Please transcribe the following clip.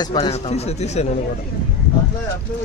తీసే నేను కూడా.